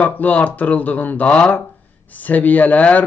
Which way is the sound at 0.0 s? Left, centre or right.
Left.